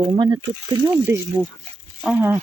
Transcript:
У мене тут пеньок десь був. Ага.